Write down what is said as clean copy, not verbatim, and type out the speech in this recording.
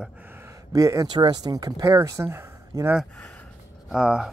Be an interesting comparison, you know.